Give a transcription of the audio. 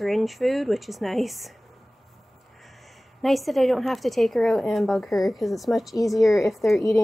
Syringe food, which is nice. Nice that I don't have to take her out and bug her, because it's much easier if they're eating.